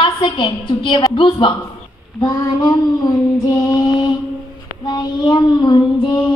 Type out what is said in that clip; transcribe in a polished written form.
Second to give goosebumps. வானம் ஒன்றே வையம் ஒன்றே.